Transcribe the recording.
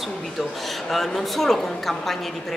Subito, non solo con campagne di